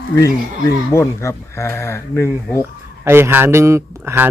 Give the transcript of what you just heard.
วิ่งบนครับ 5 1 6 ไอ้ 51 5